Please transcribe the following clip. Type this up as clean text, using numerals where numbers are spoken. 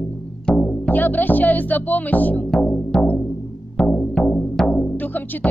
Я обращаюсь за помощью духом.